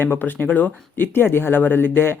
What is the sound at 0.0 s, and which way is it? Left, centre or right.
Speech, left.